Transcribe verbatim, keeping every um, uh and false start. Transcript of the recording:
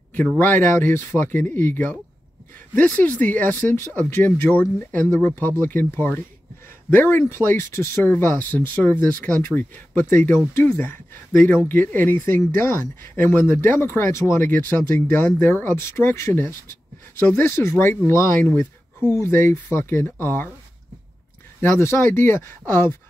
Can ride out his fucking ego. This is the essence of Jim Jordan and the Republican Party. They're in place to serve us and serve this country, but they don't do that. They don't get anything done. And when the Democrats want to get something done, they're obstructionists. So this is right in line with who they fucking are. Now, this idea of